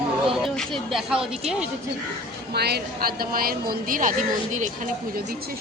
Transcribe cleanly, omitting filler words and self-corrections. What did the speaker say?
এটা হচ্ছে দেখা ওদিকে, এটা হচ্ছে মায়ের আদ্যা মায়ের মন্দির, আদি মন্দির, এখানে পুজো দিচ্ছে।